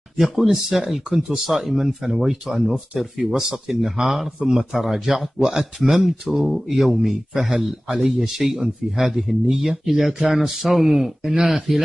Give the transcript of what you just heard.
يقول السائل: كنت صائما فنويت أن أفطر في وسط النهار ثم تراجعت وأتممت يومي، فهل علي شيء في هذه النية؟ إذا كان الصوم نافلة.